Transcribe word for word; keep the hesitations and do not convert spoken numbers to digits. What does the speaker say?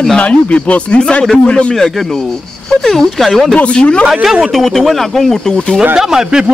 Na you be boss. You no go dey follow me again o. Wetin which kind you wan dey push me? Boss, you know I get woto woto when I go woto woto. That my babe.